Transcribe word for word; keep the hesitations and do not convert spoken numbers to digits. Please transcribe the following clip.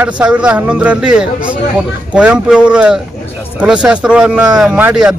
ಎರಡು ಸಾವಿರದ ಹನ್ನೊಂದರಲ್ಲಿ ಕುವೆಂಪು ಅವರ ಕುಲಶಾಸ್ತ್ರವನ್ನು ಮಾಡಿ.